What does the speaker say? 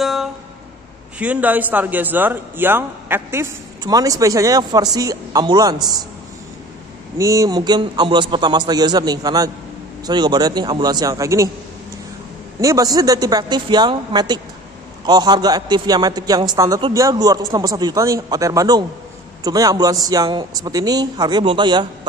Hyundai Stargazer yang aktif, cuman ini spesialnya yang versi ambulans. Ini mungkin ambulans pertama Stargazer nih, karena saya juga baru lihat nih ambulans yang kayak gini. Ini basisnya dari tipe aktif yang Matic. Kalau harga aktif yang Matic yang standar tuh dia 261 juta nih OTR Bandung. Cuma yang ambulans yang seperti ini harganya belum tahu ya.